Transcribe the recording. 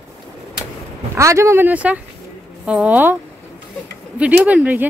आ जाओ मोहम्मद मूसा। ओ वीडियो बन रही है।